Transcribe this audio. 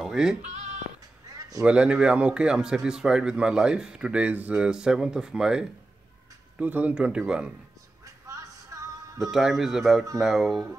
Eh? Well, anyway, I'm okay. I'm satisfied with my life. Today is 7th of May, 2021. The time is about now